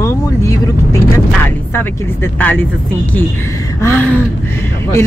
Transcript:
Amo livro que tem detalhes, sabe aqueles detalhes assim que... Ah, ele